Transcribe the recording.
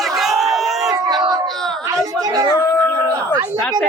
তাতে।